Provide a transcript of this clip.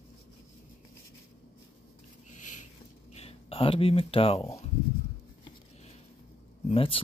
Oddibe McDowell. Mets.